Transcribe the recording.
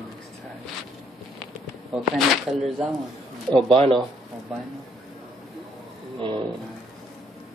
Looks tight. What kind of color is that one? Albino. Albino? Yeah. Nice.